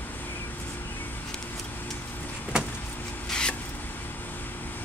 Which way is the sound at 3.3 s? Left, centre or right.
Centre.